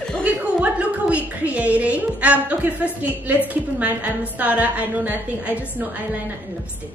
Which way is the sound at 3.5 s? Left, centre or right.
Right.